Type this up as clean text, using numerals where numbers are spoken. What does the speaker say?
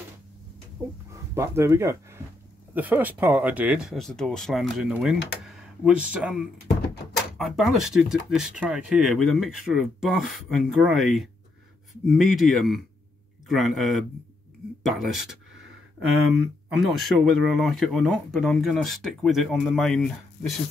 Oh, but there we go. The first part I did, as the door slams in the wind, was I ballasted this track here with a mixture of buff and grey medium ballast. I'm not sure whether I like it or not, but I'm going to stick with it on the main. This is